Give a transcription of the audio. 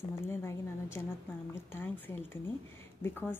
ಮೊದಲನೇದಾಗಿ ನಾನು ಜನ್ನತ್ ಮ್ಯಾಮ್ಗೆ thanks ಹೇಳ್ತೀನಿ, because.